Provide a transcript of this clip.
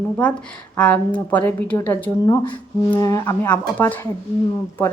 ধন্যবাদ। আর পরের ভিডিওটার জন্য আমি আবার পরে।